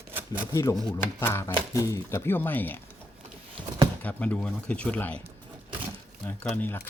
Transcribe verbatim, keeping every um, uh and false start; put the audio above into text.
หรือพี่หลงหูหลงตาไปพี่แต่พี่ว่าไม่อะนะครับ มาดูกันว่าคือชุดอะไร นะก็นี่รา